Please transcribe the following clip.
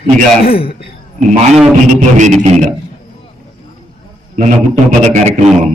ಈಗ ಮಾನವ ಬಂಧುತ್ವ ವೇದಿಕೆಯಿಂದ ನನ್ನ ಹುಟ್ಟುಹಬ್ಬದ ಕಾರ್ಯಕ್ರಮ.